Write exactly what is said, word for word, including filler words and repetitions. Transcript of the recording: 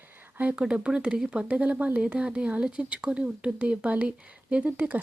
ఆ యొక్క డబ్బును తిరిగి పొందగలమా లేదా అని ఆలోచించుకొని ఉంటుంది ఇవ్వాలి, లేదంటే.